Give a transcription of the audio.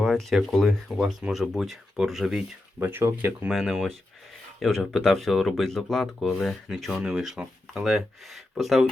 Ситуація, коли у вас може бути поржавіть бачок, як у мене ось. Я вже питався робити заплатку, але нічого не вийшло. Але поставив.